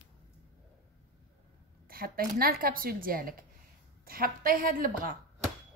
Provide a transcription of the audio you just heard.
تحطي هنا الكابسول ديالك، تحطي هاد ال bras.